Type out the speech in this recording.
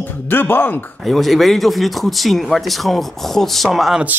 De bank. Ja, jongens, ik weet niet of jullie het goed zien, maar het is gewoon godsamme aan het